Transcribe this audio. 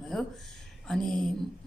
भयो। अनि।